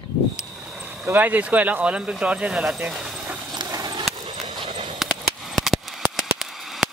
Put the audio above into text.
तो गाइस इसको Olympic torch से जलाते हैं।